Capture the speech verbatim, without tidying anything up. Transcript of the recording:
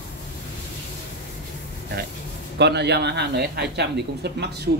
Đấy. Con Yamaha en ét hai trăm thì công suất maximum.